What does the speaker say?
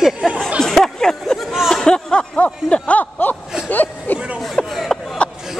Oh no.